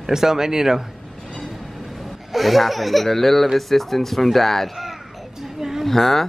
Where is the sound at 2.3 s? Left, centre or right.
Centre.